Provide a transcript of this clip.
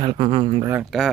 Dalam rangka.